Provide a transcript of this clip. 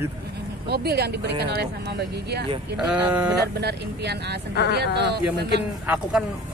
Mobil yang diberikan oleh sama Mbak Gigi ini benar-benar impian A sendiri atau ya mungkin aku kan.